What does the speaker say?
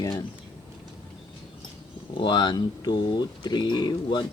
Yan. 1, 2, 3, 1.